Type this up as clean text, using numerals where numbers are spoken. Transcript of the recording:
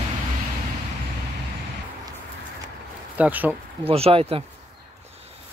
Так що вважайте.